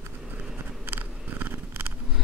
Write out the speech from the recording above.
(no speech)